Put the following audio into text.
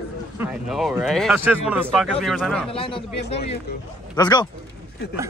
I know, right? That's just one of the stockest Beamers I know. Let's go.